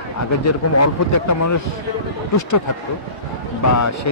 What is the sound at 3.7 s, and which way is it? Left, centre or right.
Speech, left.